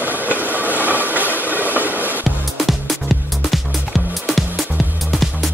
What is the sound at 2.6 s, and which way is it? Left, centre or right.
Music, centre.